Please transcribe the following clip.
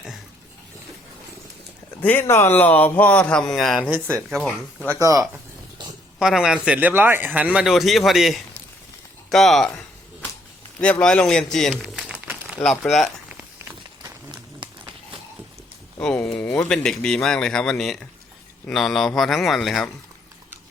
ที่นอนรอพ่อทำงานให้เสร็จครับผม แล้วก็ พ่อทำงานเสร็จเรียบร้อย หันมาดูที่พอดี ก็ เรียบร้อยโรงเรียนจีน หลับไปแล้ว โอ้โหเป็นเด็กดีมากเลยครับวันนี้ นอนรอพ่อทั้งวันเลยครับ